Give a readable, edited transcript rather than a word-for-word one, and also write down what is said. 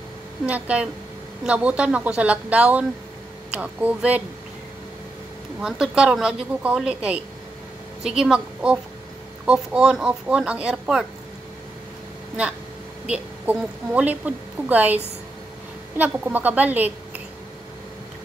Nga kay nabutan man ko sa lockdown, sa COVID. Hantod karon wa jud ko kauli kay sige mag off off on off on ang airport. Na di kung muuli pud ko, guys, di na pud ko makabalik.